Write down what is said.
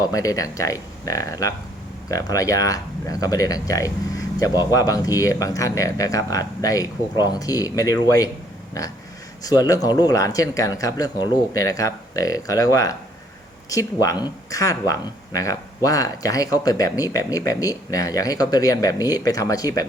ไม่ได้ดั่งใจนะรักกับภรรยานะก็ไม่ได้ดั่งใจ จะบอกว่าบางทีบางท่านเนี่ยนะครับอาจได้คู่ครองที่ไม่ได้รวยนะ ส่วนเรื่องของลูกหลานเช่นกันครับ เรื่องของลูกเนี่ยนะครับเขาเรียกว่า คิดหวังคาดหวังนะครับ ว่าจะให้เขาไปแบบนี้แบบนี้แบบนี้นะอยากให้เขาไปเรียนแบบนี้ไปทำอาชีพแบบ